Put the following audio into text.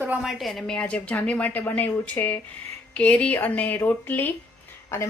કરવા માટે. અને મેં આજે જાનવી માટે બનાવ્યું છે કેરી અને રોટલી અને.